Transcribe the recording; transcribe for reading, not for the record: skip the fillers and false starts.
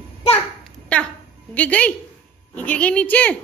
टा गिर गई, गिर गई नीचे।